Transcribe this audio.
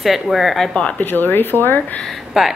Fit where I bought the jewelry for, but